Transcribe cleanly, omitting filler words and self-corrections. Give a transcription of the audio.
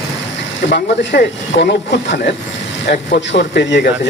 বাংলাদেশে গণ অভ্যুত্থানের এক বছর পেরিয়ে গেছে।